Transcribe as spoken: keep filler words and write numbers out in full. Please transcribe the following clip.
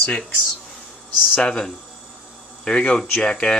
Six, seven. There you go, jackass.